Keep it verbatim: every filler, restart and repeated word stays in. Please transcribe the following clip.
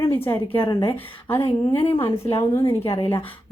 വിചാരിക്കാറുണ്ട്, അതെങ്ങനെ മനസ്സിലാവുന്നതെന്ന് എനിക്കറിയില്ല.